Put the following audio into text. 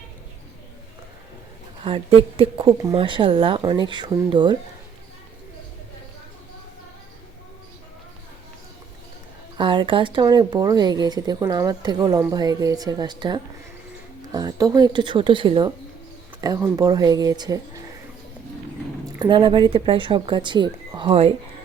আর দেখতে খুব মাশাআল্লাহ অনেক সুন্দর। আর গাছটা অনেক বড় হয়ে গিয়েছে, দেখুন আমার থেকেও লম্বা হয়ে গিয়েছে গাছটা। আর তখন একটু ছোট ছিল, এখন বড় হয়ে গিয়েছে। নানা বাড়িতে প্রায় সব গাছই হয়।